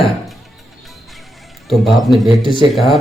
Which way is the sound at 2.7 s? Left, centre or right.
Centre.